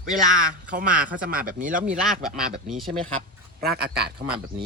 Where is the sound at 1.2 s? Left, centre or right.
Right.